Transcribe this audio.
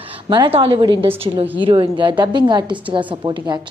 మన టాలీవుడ్ ఇండస్ట్రీలో హీరోయిన్గా, డబ్బింగ్ ఆర్టిస్ట్గా, సపోర్టింగ్ యాక్టర్.